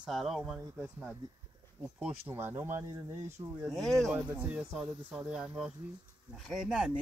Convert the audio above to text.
صحرا اومن این قسمت او پشت اومن ایره نیشو یه زیبای بچه یه ساله دو ساله همراهش بی؟ نه خیر، نه.